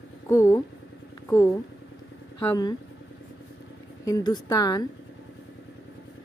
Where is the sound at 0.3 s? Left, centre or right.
Centre.